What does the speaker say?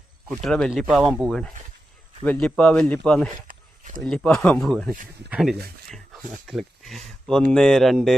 കുട്ടിയുടെ വല്യപ്പാവാൻ പോവുകയാണ്. വല്യപ്പ വല്യപ്പാന്ന് വല്യപ്പാവാൻ പോവുകയാണ്. കണ്ടില്ലേ മക്കൾ? 1 2.